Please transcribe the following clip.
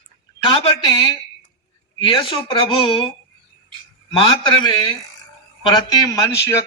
కాబట్టి యేసు ప్రభు మాత్రమే ప్రతి మనిషి యొక్క.